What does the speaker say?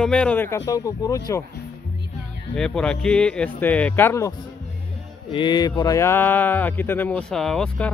Romero del Cantón Cucurucho. Por aquí Carlos. Y por allá aquí tenemos a Oscar.